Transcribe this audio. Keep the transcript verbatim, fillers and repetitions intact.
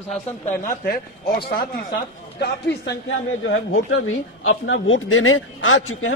प्रशासन तैनात है और साथ ही साथ काफी संख्या में जो है वोटर भी अपना वोट देने आ चुके हैं।